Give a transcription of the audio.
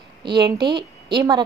ఏంటి ఈ మర